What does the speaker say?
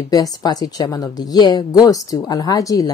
The best party chairman of the year goes to Alhaji.